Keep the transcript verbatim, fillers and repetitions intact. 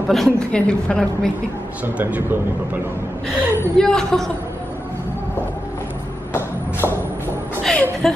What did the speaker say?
Papa Long Ben in front of me. Sometimes you call me Papa Long. Yeah.